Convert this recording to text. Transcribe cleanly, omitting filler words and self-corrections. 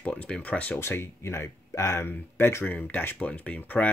button's been pressed. It'll say, you know, bedroom dash button's being pressed.